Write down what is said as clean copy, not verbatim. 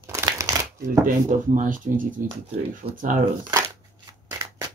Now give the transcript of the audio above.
To the 10th of March 2023 for Taurus.